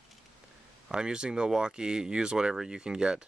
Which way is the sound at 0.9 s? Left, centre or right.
Centre.